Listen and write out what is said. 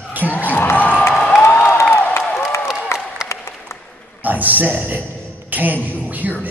Can you hear me? I said, can you hear me?